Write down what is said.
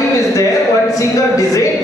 Is there, one single digit.